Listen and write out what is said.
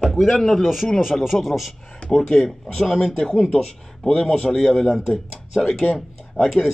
A cuidarnos los unos a los otros, porque solamente juntos podemos salir adelante. ¿Sabe qué? Hay que